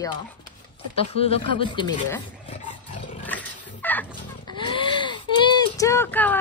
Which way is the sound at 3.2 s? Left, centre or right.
Centre.